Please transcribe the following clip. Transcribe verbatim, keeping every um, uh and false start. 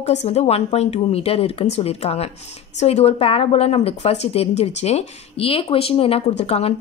Focus வந்து one point two metre இருக்குன்னு சொல்லியிருக்காங்க. ஸோ இது ஒரு பேரபோலா நம்மளுக்கு ஃபர்ஸ்ட் தெரிஞ்சிருச்சு. ஏ கொஷின் என்ன கொடுத்துருக்காங்கன்னு.